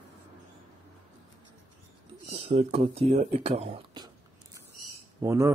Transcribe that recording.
51 et 40. On a.